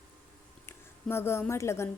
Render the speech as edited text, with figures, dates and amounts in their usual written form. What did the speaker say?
मग म्हटलं.